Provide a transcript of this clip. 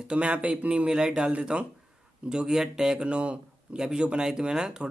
तो मैं यहाँ पे अपनी ईमेल आईडी डाल देता हूँ, जो कि है टेक्नो, या भी जो बनाई थी मैंने थोड़ी।